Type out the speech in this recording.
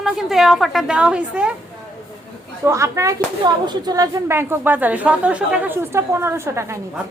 কিন্তু এই অফারটা দেওয়া হয়েছে। তো আপনারা কিন্তু অবশ্যই চলে আসবেন ব্যাংকক বাজারে। 1700 টাকা শুজটা 1500 টাকায় নিচ্ছে।